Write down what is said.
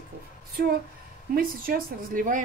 Все, мы сейчас разливаем.